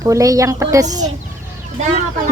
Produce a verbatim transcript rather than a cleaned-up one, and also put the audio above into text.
Boleh yang pedes.